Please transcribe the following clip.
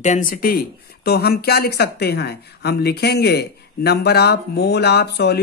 Density. तो हम क्या लिख सकते हैं, हम लिखेंगे number of mole of